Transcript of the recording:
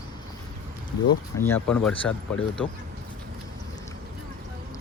જો, અહીંયા પણ વરસાદ પડ્યો હતો.